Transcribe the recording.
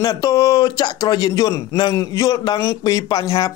និត្យទោចក្រយានយន្តនិងយល់ដឹងពីបញ្ហា។